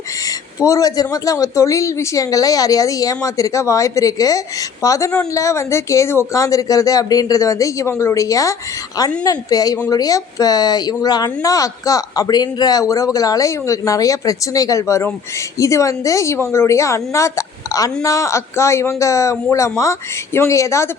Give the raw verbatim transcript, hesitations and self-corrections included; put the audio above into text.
பூர்வ ஜென்மத்தில் அவங்க தொழில் விஷயங்களில் யாரையாவது ஏமாத்திருக்க வாய்ப்பு இருக்குது. பதினொன்றில் வந்து கேது உட்காந்துருக்கிறது அப்படின்றது வந்து இவங்களுடைய அண்ணன் இவங்களுடைய இவங்களோட அண்ணா அக்கா அப்படின்ற உறவுகளால் இவங்களுக்கு நிறைய பிரச்சனைகள் வரும். இது வந்து இவங்களுடைய அண்ணா அண்ணா அக்கா இவங்க மூலமாக இவங்க ஏதாவது.